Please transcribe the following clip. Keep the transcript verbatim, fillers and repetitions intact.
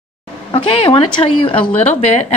Okay, I want to tell you a little bit